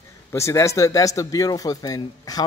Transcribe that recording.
But see, that's the beautiful thing. How